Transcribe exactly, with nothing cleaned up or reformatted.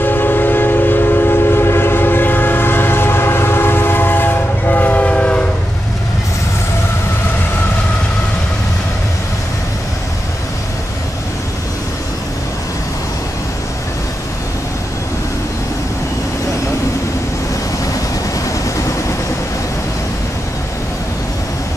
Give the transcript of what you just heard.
(no speech)